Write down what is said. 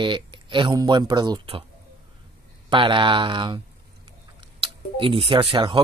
Es un buen producto para iniciarse al hobby.